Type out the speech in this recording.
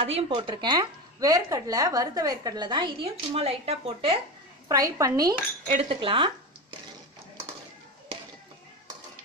அதையும் போட்டிருக்கேன். வேர்க்கடலை, வறுத்த வேர்க்கடலை தான், இதையும் சும்மா லைட்டாக போட்டு ஃப்ரை பண்ணி எடுத்துக்கலாம்.